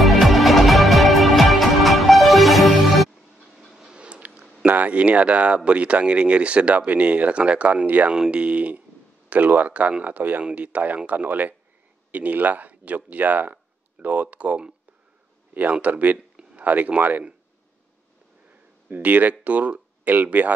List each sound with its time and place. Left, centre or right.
0.0 s music: centre
3.9 s a sound: right
4.6 s speech: right
15.7 s speech: right
18.9 s speech: right